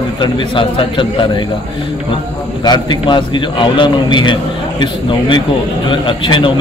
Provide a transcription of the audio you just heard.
वितरण भी साथ साथ चलता रहेगा। और कार्तिक मास की जो आंवला नवमी है, इस नवमी को जो है अक्षय नवमी।